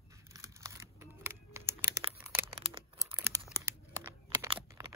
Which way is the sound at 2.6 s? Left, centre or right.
Centre.